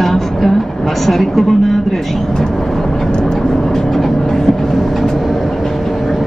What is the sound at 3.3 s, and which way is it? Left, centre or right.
Vehicle, centre.